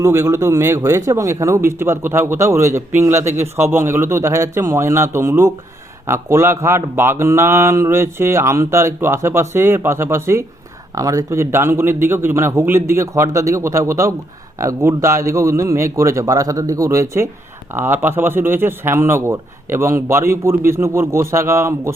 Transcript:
এগুলোতেও মেঘ হয়েছে এবং এখানেও বৃষ্টিপাত কোথাও কোথাও রয়েছে। পিংলা থেকে সবং এগুলোতেও দেখা যাচ্ছে, ময়না, তমলুক, কোলাঘাট, বাগনান রয়েছে, আমতার একটু আশেপাশে, পাশাপাশি আমরা দেখতে পাচ্ছি ডানকুনির দিকেও কিছু, মানে হুগলির দিকে, খড়দার দিকে কোথাও কোথাও, গুড়দা দিকেও কিন্তু মেঘ করেছে, বারাসাতের দিকেও রয়েছে। আর পাশাপাশি রয়েছে শ্যামনগর এবং বারুইপুর, বিষ্ণুপুর, গোসাবা।